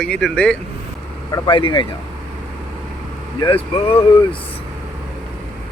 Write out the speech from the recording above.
തുടങ്ങിയിട്ടുണ്ട്. അവിടെ പൈലിങ് കഴിഞ്ഞോ? Yes boss.